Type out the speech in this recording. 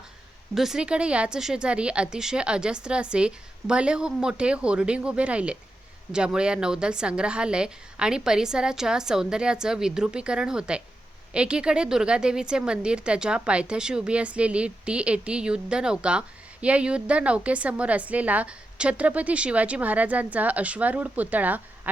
दुसरीकडे याच शेजारी अतिशय अजस्त्र असे भले मोठे होर्डिंग उभे राहिलेत, ज्यामुळे या नौदल संग्रहालय आणि परिसराच्या सौंदर्याचं विद्रुपीकरण होत आहे. एकीकडे दुर्गादेवीचे मंदिर, त्याच्या पायथ्याशी उभी असलेली T-80 युद्धनौका, या युद्ध नौकेसमोर असलेला छत्रपती शिवाजी महाराजांचा अश्वारूढ पुतळा.